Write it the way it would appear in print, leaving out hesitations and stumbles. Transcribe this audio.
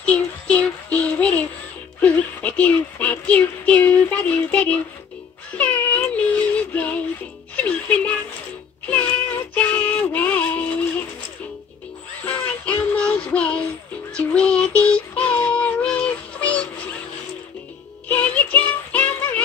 Do do do do do ba do ba do do ba do ba do. Sunny days sweeping the clouds away. On Elmo's way to where the air is sweet. Can you tell Elmo?